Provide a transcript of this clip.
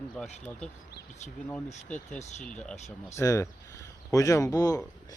Başladık. 2013'te tescilli aşaması. Evet. Hocam bu